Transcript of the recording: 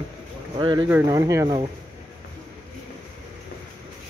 What really going on here now?